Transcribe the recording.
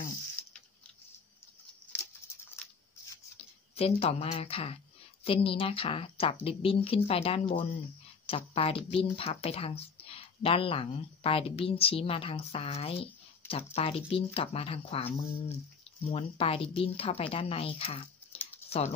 เส้นต่อมาค่ะ เส้นนี้นะคะ จับริบบิ้นขึ้นไปด้านบน จับปลายริบบิ้นพับไปทาง ด้านหลัง ปลายริบบิ้นชี้มาทางซ้าย จับปลายริบบิ้นกลับมาทางขวามือ ม้วนปลายริบบิ้นเข้าไปด้านในค่ะ สอด